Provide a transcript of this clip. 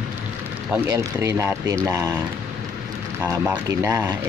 Pang L3 natin na makina.